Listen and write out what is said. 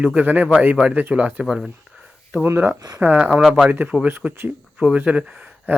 লোকেশানে বা এই বাড়িতে চলে আসতে পারবেন। তো বন্ধুরা, আমরা বাড়িতে প্রবেশ করছি। প্রবেশের